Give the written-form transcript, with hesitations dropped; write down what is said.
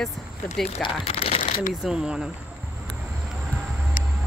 The big guy. Let me zoom on him.